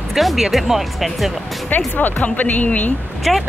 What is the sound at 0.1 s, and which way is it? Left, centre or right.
Speech, centre.